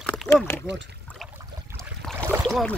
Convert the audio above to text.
Oh my God. Oh my.